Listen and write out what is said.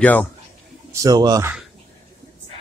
Go. So.